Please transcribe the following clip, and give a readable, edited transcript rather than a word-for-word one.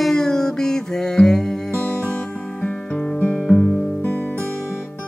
Be there.